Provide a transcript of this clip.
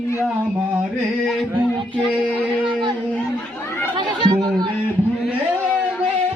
আমারে বুকে মোরে ভুলে।